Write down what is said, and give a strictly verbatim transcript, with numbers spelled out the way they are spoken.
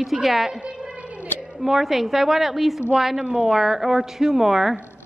To get more things. I want at least one more or two more.